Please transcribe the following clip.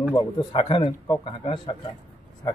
Babu to sakha no, kok kaham kaham sakha.